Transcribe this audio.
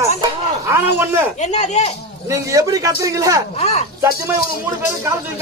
ஆனா ஒண்ணு என்னது? நீங்க எப்படி கத்துறீங்களா? சத்தியமா இவங்க 3 பேரும் கால.